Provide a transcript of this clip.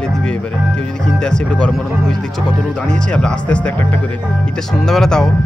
দিবে এবারে কেউ যদি কিনতে আসে, এবারে গরম গরম দেখছো কত লোক দাঁড়িয়েছে। আবার আস্তে আস্তে একটা একটা করে, এটা সন্ধ্যাবেলা তাও।